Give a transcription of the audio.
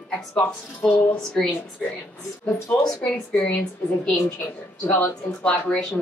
Xbox Full Screen Experience. The full screen experience is a game changer, developed in collaboration.